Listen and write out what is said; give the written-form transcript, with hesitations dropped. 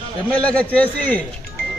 ఎమ్మెల్యేగా చేసి.